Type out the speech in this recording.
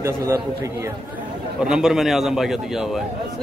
10,000 पुट्ठे की है। और नंबर मैंने आज़म भाई का दिया हुआ है।